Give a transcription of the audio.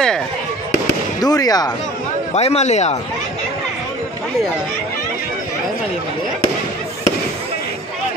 தூரியா? பயமா இல்லையா? இல்லையா? பயமா இல்லையா?